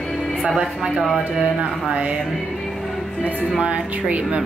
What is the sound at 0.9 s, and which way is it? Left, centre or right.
Speech, centre.